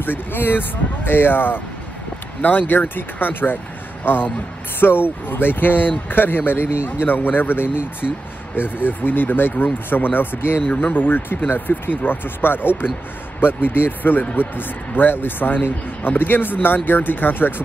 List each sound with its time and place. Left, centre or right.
0.0 s a man's voice: left
10.8 s speech: left